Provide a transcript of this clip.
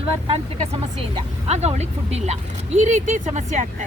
ಹಲವಾರು ತಾಂತ್ರಿಕ ಸಮಸ್ಯೆಯಿಂದ ಆಗ ಅವಳಿಗೆ ಫುಡ್ ಇಲ್ಲ. ಈ ರೀತಿ ಸಮಸ್ಯೆ ಆಗ್ತಾ.